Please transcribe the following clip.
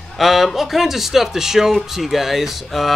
All kinds of stuff to show to you guys.